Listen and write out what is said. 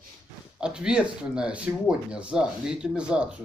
Ответственная сегодня за легитимизацию.